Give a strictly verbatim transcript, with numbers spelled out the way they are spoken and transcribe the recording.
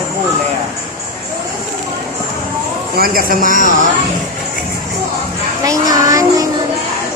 พูดเลยอ่ะ งอนกับสมาเหรอ ไม่งอนไม่งอน